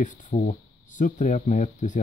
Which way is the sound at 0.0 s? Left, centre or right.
Left.